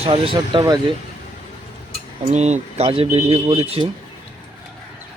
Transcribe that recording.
7:30 বাজে, আমি কাজে বেরিয়ে পড়েছি।